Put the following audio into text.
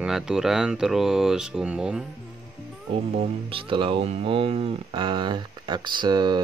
Pengaturan, terus umum, setelah umum akses.